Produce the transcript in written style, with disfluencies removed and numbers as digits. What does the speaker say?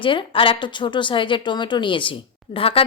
আর একটা ছোট সাইজের টমেটো নিয়েছি। ঢাকা।